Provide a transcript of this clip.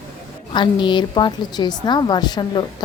అన్ని ఏర్పాట్లు చేసినా వర్షంలో.